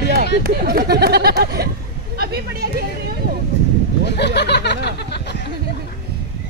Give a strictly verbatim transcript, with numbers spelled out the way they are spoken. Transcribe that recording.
अभी बढ़िया खेल रही हूँ।